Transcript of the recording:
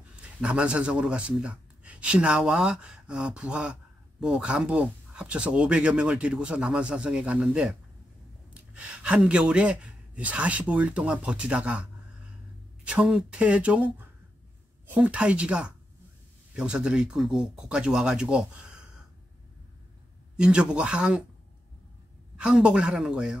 남한산성으로 갔습니다. 신하와 부하 뭐 간부 합쳐서 500여 명을 데리고서 남한산성에 갔는데 한겨울에 45일 동안 버티다가 청태종 홍타이지가 병사들을 이끌고 거기까지 와가지고 인조보고 항복을 하라는 거예요.